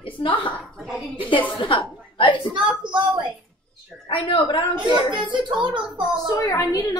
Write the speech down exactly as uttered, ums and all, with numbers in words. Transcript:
It's not. Like I didn't even It's not. I, It's not glowing. I know, but I don't care. Hey, look, there's a total follower. Sawyer, I need another.